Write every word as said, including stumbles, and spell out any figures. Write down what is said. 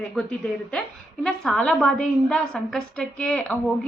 ಗೊತ್ತಿದ್ದೇ ಇರುತ್ತೆ. ಇನ್ನು ಸಾಲ ಬಾಧೆಯಿಂದ ಸಂಕಷ್ಟಕ್ಕೆ ಹೋಗಿ.